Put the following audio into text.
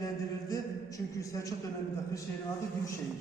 Değerlendirildi. Çünkü Selçuk döneminde Kırşehir'in adı Gülşehir.